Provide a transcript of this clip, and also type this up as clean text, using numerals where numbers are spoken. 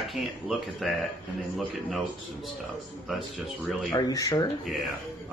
I can't look at that and then look at notes and stuff. That's just really... Are you sure? Yeah.